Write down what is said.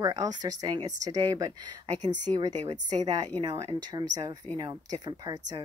Else they're saying it's today, but I can see where they would say that, in terms of, different parts of.